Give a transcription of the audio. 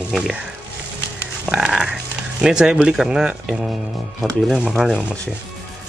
Ini dia. Wah, ini saya beli karena yang Hot Wheels mahal ya Mas ya.